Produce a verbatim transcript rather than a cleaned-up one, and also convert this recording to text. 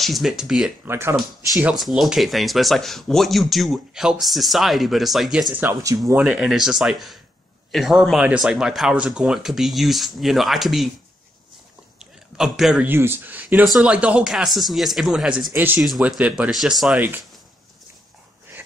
She's meant to be it, like kind of, she helps locate things, but it's like what you do helps society, but it's like, yes, it's not what you wanted. And it's just like, in her mind, it's like my powers are going, could be used, you know, I could be of better use, you know? So like the whole caste system, yes, everyone has its issues with it, but it's just like,